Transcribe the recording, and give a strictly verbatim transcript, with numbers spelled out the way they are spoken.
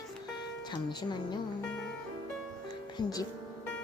잠시만요. 편집.